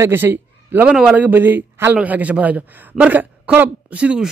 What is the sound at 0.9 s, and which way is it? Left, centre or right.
Speech, centre.